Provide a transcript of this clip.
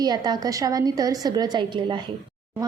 आता आकाशरावांनी तर सगळंच ऐकलेलं आहे. तेव्हा.